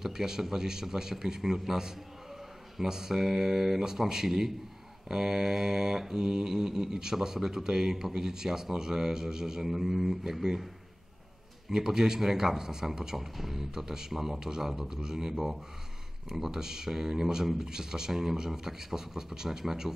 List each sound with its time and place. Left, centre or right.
0.0 s speech: centre
6.1 s speech: right
11.7 s speech: right